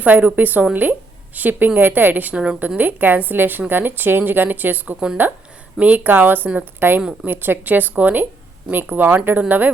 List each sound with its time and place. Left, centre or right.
0.0 s a woman's voice: right